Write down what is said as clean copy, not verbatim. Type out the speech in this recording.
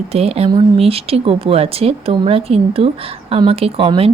এমন মিষ্টি গপু আছে, তোমরা কিন্তু আমাকে কমেন্ট।